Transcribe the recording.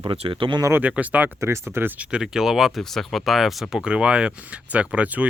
Працює. Тому, народ, якось так, 334 кВт, все хватає, все покриває, цех працює.